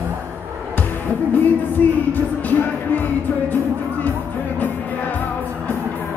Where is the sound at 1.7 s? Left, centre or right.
Left.